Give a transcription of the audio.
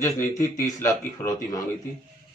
नहीं थी, 30 लाख की फिरौती मांगी थी।